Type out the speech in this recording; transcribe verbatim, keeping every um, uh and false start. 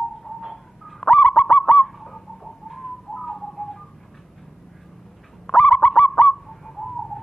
(no speech)